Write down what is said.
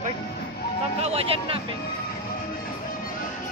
सबका वजन नापे।